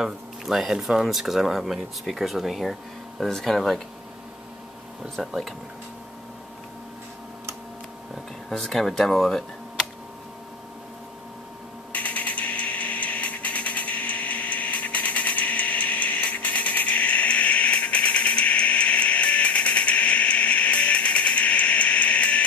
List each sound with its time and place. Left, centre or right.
0.0 s speech: centre
5.0 s speech: centre
8.5 s speech: centre
11.9 s a sound: left